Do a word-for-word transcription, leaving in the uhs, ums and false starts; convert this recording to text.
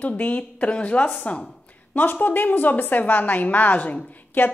De translação. Nós podemos observar na imagem que a